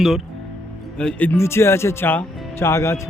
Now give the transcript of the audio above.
সুন্দর। এর নিচে আছে চা গাছ।